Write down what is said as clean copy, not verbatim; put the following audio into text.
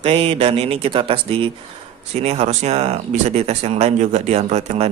Oke, dan ini kita tes di sini, harusnya bisa dites yang lain juga di Android yang lain.